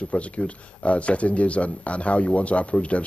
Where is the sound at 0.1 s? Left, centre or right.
Left.